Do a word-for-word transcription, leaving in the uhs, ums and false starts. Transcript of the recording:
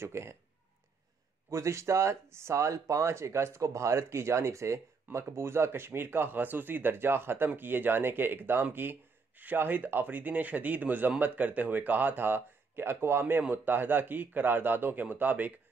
चुके हैं। गुज़िश्ता साल पाँच अगस्त को भारत की जानिब से मकबूजा कश्मीर का खसूसी दर्जा ख़त्म किए जाने के इकदाम की शाहिद अफरीदी ने शदीद मजम्मत करते हुए कहा था कि अक़वाम मुत्तहिदा की करारदादों के मुताबिक।